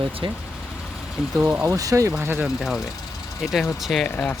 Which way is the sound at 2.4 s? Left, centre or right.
Centre.